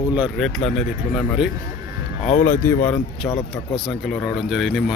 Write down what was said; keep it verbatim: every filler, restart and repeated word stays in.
ఆవుల రేట్లు అనేది ఇట్లున్నాయి. మరి ఆవులు అయితే ఈ వారం చాలా తక్కువ సంఖ్యలో రావడం జరిగింది.